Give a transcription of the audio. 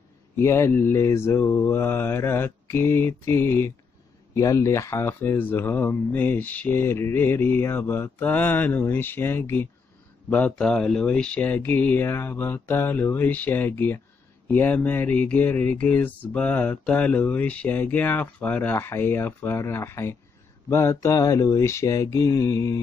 ياللي زوارك كتير، ياللي حافظهم مش شرير، يا بطل وشقي، بطل وشقي، يا بطل وشقي، يا ماري جرجس بطل وشجع، فرحي يا فرحي بطل وشجيع.